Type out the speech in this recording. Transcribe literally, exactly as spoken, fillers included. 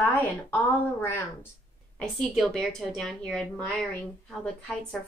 And all around. I see Gilberto down here admiring how the kites are.